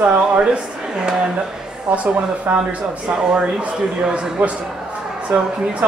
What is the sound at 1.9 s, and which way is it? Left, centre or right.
Speech, right.